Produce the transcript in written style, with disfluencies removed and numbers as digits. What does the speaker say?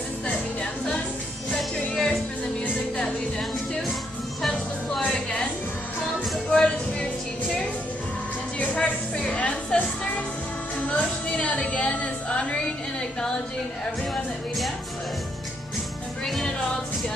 That we dance on. Touch your ears for the music that we dance to. Touch the floor again. Palms forward is for your teachers, and to your hearts for your ancestors. And motioning out again is honoring and acknowledging everyone that we dance with. And bringing it all together.